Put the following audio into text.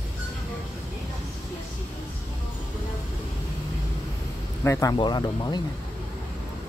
Đây toàn bộ là đồ mới nha.